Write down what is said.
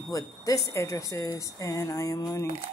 What this address is, and I am learning.